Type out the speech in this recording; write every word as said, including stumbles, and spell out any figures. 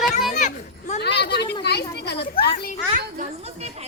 Mummy, काहीच नाही घालत आपल्या इकडे, घालूनच नाही.